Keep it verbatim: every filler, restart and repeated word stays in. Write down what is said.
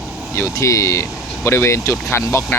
อยู่ที่บริเวณจุดคันบล็อกน้